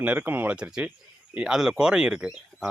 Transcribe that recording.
நெருக்கமாக முளைச்சிருச்சு. அதில் குறையும் இருக்குது.